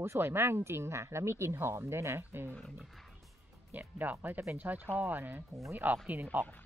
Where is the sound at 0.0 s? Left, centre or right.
Right.